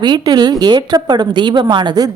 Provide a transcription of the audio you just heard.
வீட்டில் ஏற்றப்படும் தீபமானது.